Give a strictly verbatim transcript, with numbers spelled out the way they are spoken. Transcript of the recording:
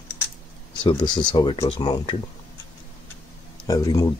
So this is how it was mounted. I've removed